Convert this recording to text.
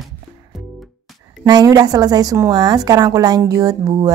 Nah, ini udah selesai semua. Sekarang aku lanjut buat